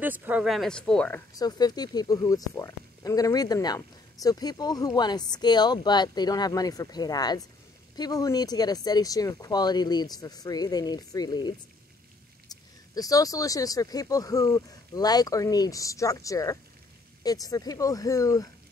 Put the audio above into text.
This program is for. So 50 people who it's for. I'm going to read them now. So people who want to scale, but they don't have money for paid ads. People who need to get a steady stream of quality leads for free. They need free leads. The SolSolution is for people who like or need structure. It's for people who